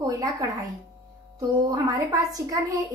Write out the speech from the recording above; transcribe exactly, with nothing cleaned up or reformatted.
कोयला कढ़ाई। तो हमारे पास चिकन है।